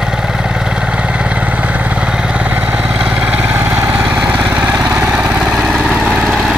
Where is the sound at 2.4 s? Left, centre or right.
Right.